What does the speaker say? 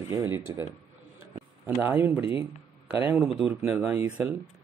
வெளியிட்டிருக்காரு. அந்த ஆய்வின்படி கரையான் குடும்பத்து உறுப்பினர் தான் ஈசல்.